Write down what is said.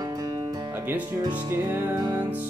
against your skin.